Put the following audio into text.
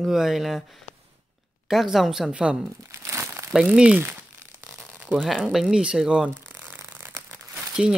Người là các dòng sản phẩm bánh mì của hãng bánh mì Sài Gòn chi.